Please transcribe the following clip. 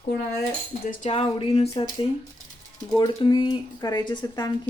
कोणाला ज्याच्या आवडीनुसार ते गोड तुम्ही करायचे असेल तर आणखी.